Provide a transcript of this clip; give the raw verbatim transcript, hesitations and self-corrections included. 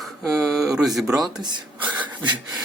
е, розібратись.